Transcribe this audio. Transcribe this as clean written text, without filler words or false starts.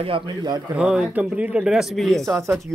आपने याद करवा। हाँ, कंप्लीट एड्रेस भी है। साथ साथ।